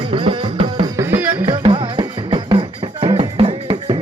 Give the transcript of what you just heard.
એક મારી.